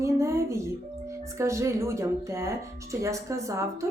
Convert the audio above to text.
Ніневії. Скажи людям те, що я сказав.